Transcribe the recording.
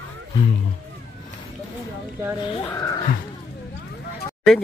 Đến.